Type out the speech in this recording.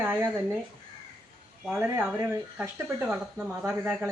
ആയാൽ തന്നെ വളരെ അവരെ കഷ്ടപ്പെട്ട് വളർത്തുന്ന മാതാപിതാക്കളെ.